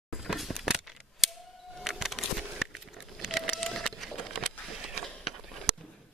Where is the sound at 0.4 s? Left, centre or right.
Centre.